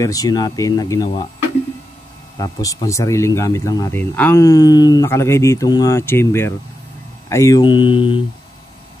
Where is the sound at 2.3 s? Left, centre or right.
Centre.